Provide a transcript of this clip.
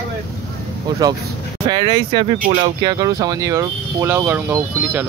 वो shops. Fried rice या फिर पुलाव, क्या करूँ समझ नहीं आ रहा, पुलाव करूँगा होपफुली। चलो।